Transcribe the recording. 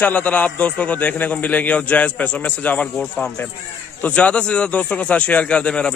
इंशाअल्लाह ताला आप दोस्तों को देखने को मिलेंगे और जायज़ पैसों में सजावल गोट फार्म पे। तो ज़्यादा से ज़्यादा दोस्तों के साथ शेयर कर दे मेरा।